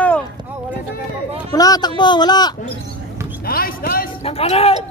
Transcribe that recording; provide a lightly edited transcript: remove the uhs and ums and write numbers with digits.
Wala, takbo, wala. Nice, nice! Nang kanan!